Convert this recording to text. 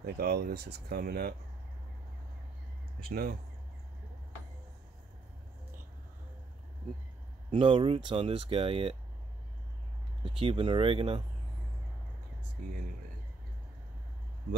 I think all of this is coming up. There's no roots on this guy yet. The Cuban oregano. Can't see anyway.